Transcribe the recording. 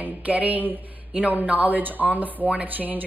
Getting, you know, knowledge on the foreign exchange.